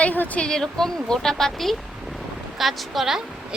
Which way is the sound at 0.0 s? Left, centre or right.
Left.